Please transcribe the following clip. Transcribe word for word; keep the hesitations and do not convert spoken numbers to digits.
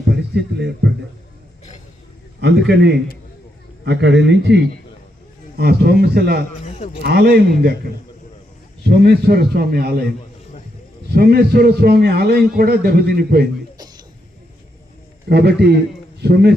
పరిస్థితులు ఏర్పడ్డాయి. అందుకని అక్కడి నుంచి ఆ సోమశిల ఆలయం ఉంది అక్కడ, సోమేశ్వర స్వామి ఆలయం. సోమేశ్వర స్వామి ఆలయం కూడా దెబ్బతినిపోయింది. కాబట్టి సోమేశ్వర.